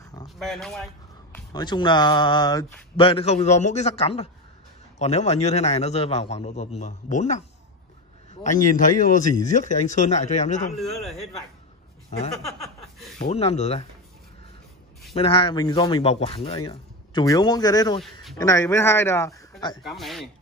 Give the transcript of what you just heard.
Bền không anh? Nói chung là bền hay không do mỗi cái rắc cắm thôi. Còn nếu mà như thế này nó rơi vào khoảng độ tầm 4 năm. Anh nhìn thấy nó rỉ giếc thì anh sơn lại cho em thế thôi. Lứa là hết vạch. Đấy. 4 năm rồi ra. Bên hai mình do mình bảo quản nữa anh ạ. Chủ yếu mỗi cái đấy thôi. Cái này với hai là cắm này.